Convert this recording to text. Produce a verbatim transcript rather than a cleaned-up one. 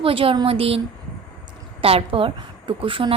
জন্মদিন। তারপর টুকুসোনা।